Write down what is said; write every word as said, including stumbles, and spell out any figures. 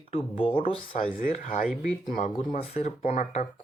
একটু বড় সাইজের হাইব্রিড মাগুর মাছের পোনাটা।